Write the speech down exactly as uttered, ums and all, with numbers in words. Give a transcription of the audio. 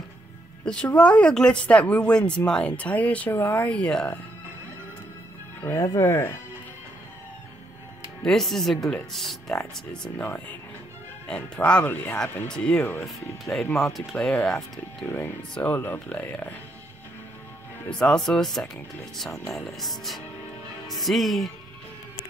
The Terraria glitch that ruins my entire Terraria. Forever. This is a glitch that is annoying, and probably happened to you if you played multiplayer after doing solo player. There's also a second glitch on that list. See?